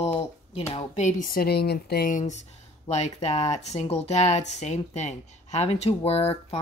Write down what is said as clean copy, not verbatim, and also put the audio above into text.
You know, babysitting and things like that. Single dad, same thing. Having to work,